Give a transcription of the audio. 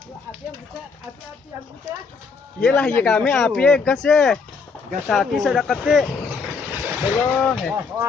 Iyalah, iye kami api gas ye. Gas hati sada ketik. Allah.